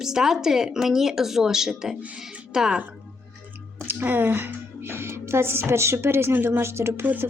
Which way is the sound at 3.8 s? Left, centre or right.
Right.